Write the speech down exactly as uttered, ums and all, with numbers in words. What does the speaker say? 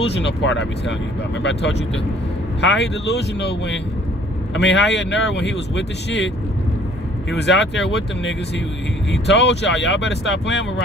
Delusional part I be telling you about. Remember I told you the how he delusional when, I mean how he a nerd when he was with the shit. He was out there with them niggas. He he, he told y'all, y'all better stop playing with